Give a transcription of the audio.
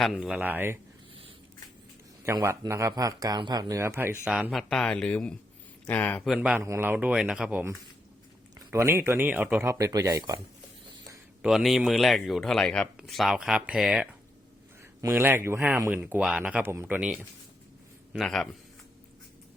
ท่านหลายๆ จังหวัดนะครับ ภาคกลางภาคเหนือภาคอีสานภาคใต้หรือ เพื่อนบ้านของเราด้วยนะครับผม ตัวนี้เอาตัวท็อปเลยตัวใหญ่ก่อน ตัวนี้มือแรกอยู่เท่าไหร่ครับซาวคาร์ฟแท้ มือแรกอยู่50,000กว่านะครับผมตัวนี้ นะครับ